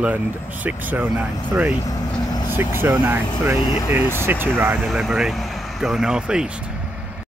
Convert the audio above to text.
6093. 6093 is Cityride delivery, go northeast.